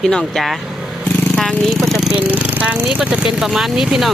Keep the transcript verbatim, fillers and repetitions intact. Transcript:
พี่น้องจ๋า ทางนี้ก็จะเป็นทางนี้ก็จะเป็นประมาณนี้พี่น้อง.